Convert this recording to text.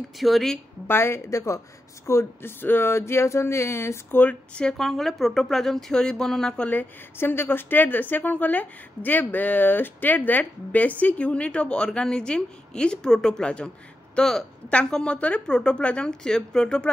Theory bye, ଦେଖ, ଯିଏ ଅଛନ୍ତି ସ୍କୋଲ୍ଟ, ସେ କ'ଣ କଲେ? ପ୍ରୋଟୋପ୍ଲାଜମ ଥିଓରି ବର୍ଣ୍ଣନା କଲେ। ସେମିତି ଦେଖ, ଷ୍ଟେଟ୍, ସେ କ'ଣ କଲେ ଯେ state that basic unit of organism is protoplasm. ତ ତାଙ୍କ ମତରେ ପ୍ରୋଟୋପ୍ଲାଜମ।